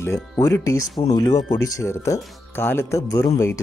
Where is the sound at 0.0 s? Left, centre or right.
Centre.